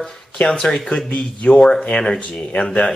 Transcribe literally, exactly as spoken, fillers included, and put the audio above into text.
Cancer, it could be your energy, and uh,